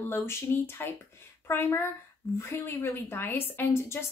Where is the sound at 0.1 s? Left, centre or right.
Left.